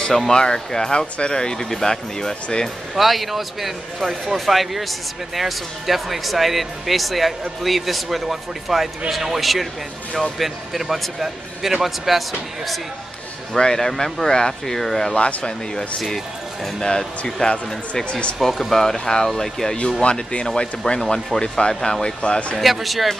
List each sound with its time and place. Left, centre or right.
0.3 s speech: centre
3.0 s speech: centre
13.5 s speech: centre
15.1 s speech: left
16.8 s speech: left
18.4 s speech: centre
20.0 s speech: left
22.6 s speech: centre